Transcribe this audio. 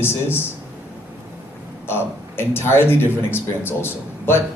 This is entirely different experience also. But